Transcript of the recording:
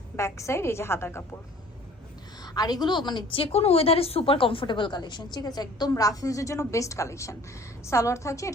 Back side, এই যে হাতার কাপড়। আর এগুলো মানে যে কোনো ওয়েদারে super comfortable collection, ঠিক আছে? একদম রাফ ইউজের জন্য বেস্ট কালেকশন। সালোয়ার থাকছে।